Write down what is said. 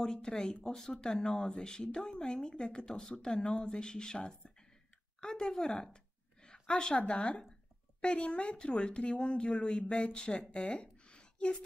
Ori 3, 192, mai mic decât 196. Adevărat. Așadar, perimetrul triunghiului BCE este